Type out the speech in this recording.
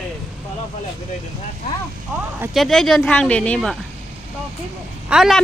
พอแล้ว พอแล้ว จะได้เดินทาง จะได้เดินทางเดี๋ยวนี้บ่ เอาลำ